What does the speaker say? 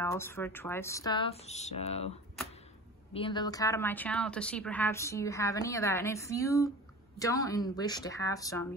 Else for Twice stuff, so be on the lookout of my channel to see perhaps you have any of that. And if you don't and wish to have some,